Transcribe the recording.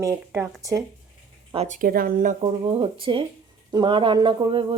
মেঘ ডাকছে। আজকে রান্না করব হচ্ছে, মা রান্না করবে।